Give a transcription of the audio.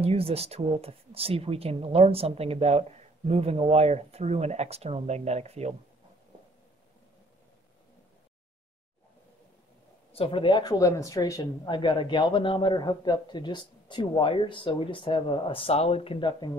Use this tool to see if we can learn something about moving a wire through an external magnetic field. So for the actual demonstration, I've got a galvanometer hooked up to just two wires. So we just have a solid conducting